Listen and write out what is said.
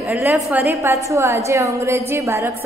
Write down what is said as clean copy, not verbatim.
એટલે ફરી પાછું આજે અંગ્રેજી બારક.